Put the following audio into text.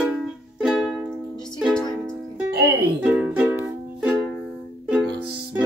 Just take your time, it's okay. Oh!